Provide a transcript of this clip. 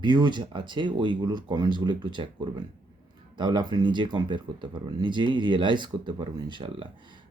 Views আছে ওইগুলোর কমেন্টসগুলো একটু চেক করবেন, তাহলে আপনি নিজে কম্পেয়ার করতে পারবেন, নিজেই রিয়েলাইজ করতে পারবেন ইনশাল্লাহ।